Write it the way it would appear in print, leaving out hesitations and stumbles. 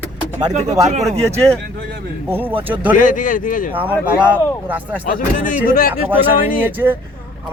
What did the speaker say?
বাড়ি থেকে বার করে দিয়েছে। বহু বছর ধরে ঠিক আছে, ঠিক আছে। আমার বাবা রাস্তা রাস্তা অসুবিধা নেই, দুটো এক টাকা পয়সা নিয়ে নিয়েছে।